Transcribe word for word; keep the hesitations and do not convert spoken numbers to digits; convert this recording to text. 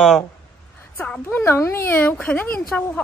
咋不能呢？我肯定给你照顾好。